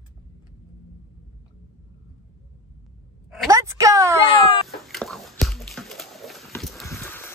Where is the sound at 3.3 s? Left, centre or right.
Centre.